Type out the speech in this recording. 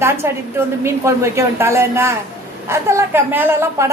Dance ஆடிட்டு வந்து மீன் குழம்பு வைக்க வந்துட்டாலே என்ன, அதெல்லாம் மேலெல்லாம் படம்.